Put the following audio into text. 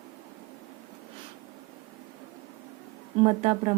मताप्रमाणे.